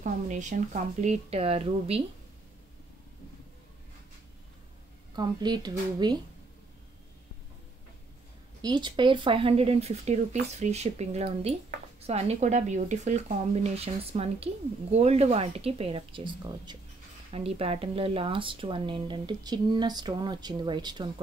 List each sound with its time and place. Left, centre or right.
0.0 s speech: right
5.1 s speech: centre
8.6 s speech: centre